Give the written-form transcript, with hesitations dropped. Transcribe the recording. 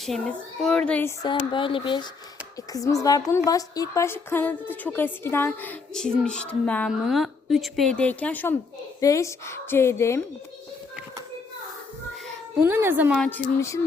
Şeyimiz. Burada ise böyle bir kızımız var. Bunu ilk başta Kanada'da çok eskiden çizmiştim ben bunu. 3B'deyken şu an 5C'deyim. Bunu ne zaman çizmişim?